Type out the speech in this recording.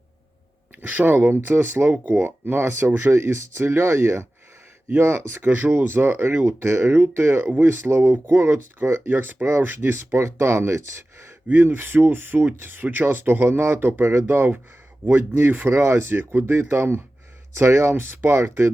Шалом, це Славко. Нася вже ісцеляє. Я скажу за Рютте. Рютте висловив коротко, як справжній спартанець. Він всю суть сучасного НАТО передав в одній фразі, куди там царям Спарти.